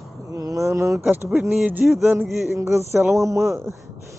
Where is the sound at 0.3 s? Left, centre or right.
Right.